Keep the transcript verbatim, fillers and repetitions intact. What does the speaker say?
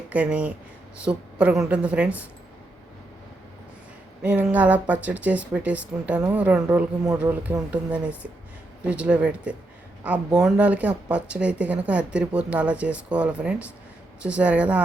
కానీ సూపర్గా ఉంటుంది ఫ్రెండ్స్. నేను ఇంకా అలా పచ్చడి చేసి పెట్టేసుకుంటాను, రెండు రోజులకి మూడు రోజులకి ఉంటుందనేసి ఫ్రిడ్జ్లో పెడితే. ఆ బోండాలకి ఆ పచ్చడి అయితే కనుక అదిరిపోతుంది. అలా చేసుకోవాలి ఫ్రెండ్స్. చూసారు కదా.